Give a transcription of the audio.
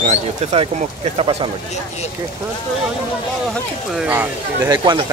Aquí. ¿Usted sabe qué está pasando aquí? Que están todos inundados aquí, pues. ¿Desde cuándo están?